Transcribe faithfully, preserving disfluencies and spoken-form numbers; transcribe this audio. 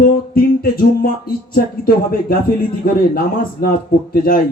তিনটে জুম্মা ইচ্ছাকৃতভাবে গাফিলিতি করে নামাজ না পড়তে যায়।